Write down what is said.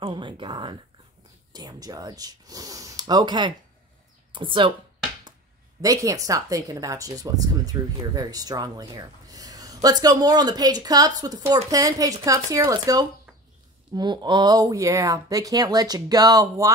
Oh my God. Damn judge. Okay. So they can't stop thinking about you is what's coming through here very strongly here. Let's go more on the Page of Cups with the Four of Pen. Page of Cups here. Let's go. Oh, yeah. They can't let you go.